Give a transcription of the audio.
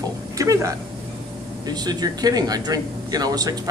Give me that. He said, you're kidding. I drink, a six-pack.